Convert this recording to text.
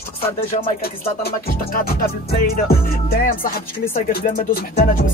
تقصر déjà مايكا كي زلاطان ما كاينش دقه دقه في البلايده. دايم صاحبتك اللي سايقه بلا ما دوز محدانا.